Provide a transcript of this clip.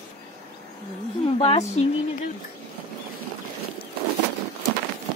बास सिंगी ने।